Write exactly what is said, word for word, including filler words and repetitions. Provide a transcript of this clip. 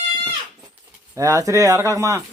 ఏ Asiri అరకాకమా.